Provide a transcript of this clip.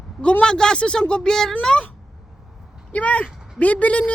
Gumagastos ang gobyerno. Di ba? Bibili.